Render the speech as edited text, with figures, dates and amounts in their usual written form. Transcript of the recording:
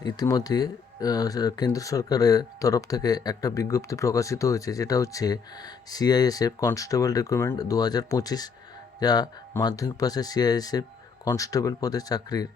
ইতিমধ্যে কেন্দ্র সরকারের তরফ থেকে একটা বিজ্ঞপ্তি প্রকাশিত হয়েছে, যেটা হচ্ছে CISF constable recruitment 2025, যা মাধ্যমিক পাশে সিআইএসএফ কনস্টেবল পদে চাকরির।